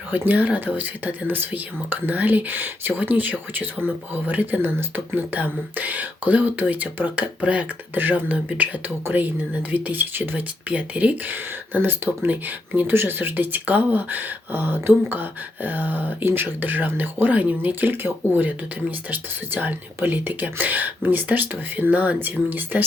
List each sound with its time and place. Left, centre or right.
0.1 s speech: right